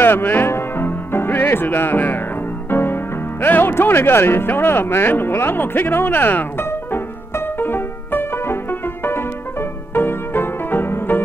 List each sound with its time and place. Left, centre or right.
0.0 s music: left